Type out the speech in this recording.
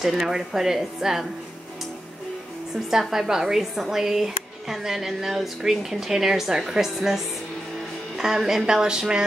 Didn't know where to put it. It's some stuff I bought recently, and then in those green containers are Christmas embellishments.